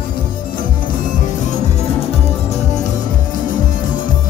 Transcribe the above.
(no speech)